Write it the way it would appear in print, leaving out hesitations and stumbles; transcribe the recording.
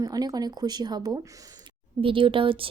অনেক অনেক খুশি হব। ভিডিওটা হচ্ছে।